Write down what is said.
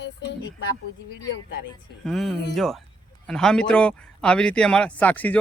એક બાપુજી વિડીયો ઉતારે છે. જો, અને હા મિત્રો, આવી રીતે અમારા સાક્ષી જો.